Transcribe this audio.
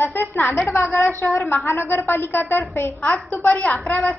तसेच नांदेड वाघाळा शहर महानगरपालिकातर्फे आज दुपारी 11 वाजता.